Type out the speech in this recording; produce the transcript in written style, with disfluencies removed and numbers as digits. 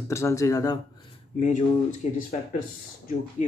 70 साल से ज़्यादा में जो इसके रिस्क फैक्टर्स जो ये।